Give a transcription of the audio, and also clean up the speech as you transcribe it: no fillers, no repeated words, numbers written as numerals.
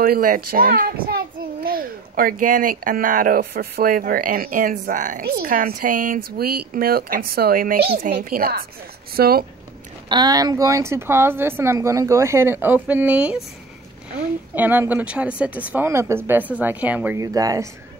Leche. Organic annatto for flavor and enzymes. Contains wheat, milk, and soy. May contain peanuts. So I'm going to pause this and I'm going to go ahead and open these. And I'm going to try to set this phone up as best as I can where you guys